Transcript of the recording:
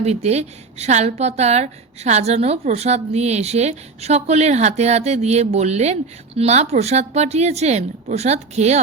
শালপাতার সাজানো প্রসাদ নিয়ে এসে সকলের হাতে হাতে দিয়ে বললেন, মা প্রসাদ পাঠিয়েছেন, প্রসাদ খেয়ে।